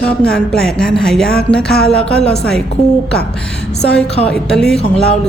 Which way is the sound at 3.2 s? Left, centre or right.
Left.